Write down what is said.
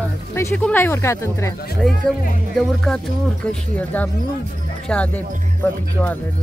Păi și cum l-ai urcat în tren? Păi că de urcat urcă și el, dar nu șade pe picioare.